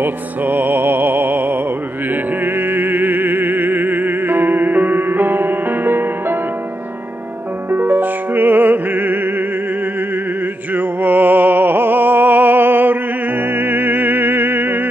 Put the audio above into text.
ჩემი ჯვარი.